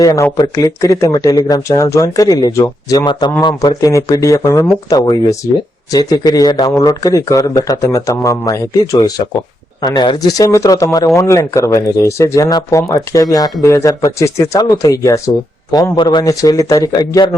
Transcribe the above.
એના ઉપર ક્લિક કરી તમે Telegram channel join કરી લેજો, જેમાં તમામ ભરતીની પીડીએફ અમે મૂકતા હોઈએ છીએ, જેથી કરી એ ડાઉનલોડ કરી ઘર બેઠા તમે તમામ માહિતી જોઈ શકો. અને અરજી છે મિત્રો, તમારે ઓનલાઈન કરવાની રહેશે, જેના ફોર્મ 28/8/2025થી ચાલુ થઈ ગયા છે. ફોર્મ ભરવાની છેલ્લી તારીખ 11.